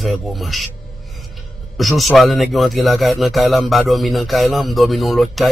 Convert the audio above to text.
Fè gwo manch. Jou swa lè nèg yo antre lakay nan kay la, m pa dòmi nan kay lan, m dòmi nan yon lòt kay.